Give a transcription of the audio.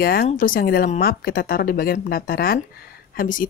Terus yang di dalam map kita taruh di bagian pendaftaran. Habis itu.